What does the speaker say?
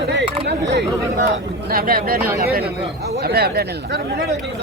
அப்படியே அப்படியே நில்லுங்க, அப்படியே அப்படியே நில்லுங்க.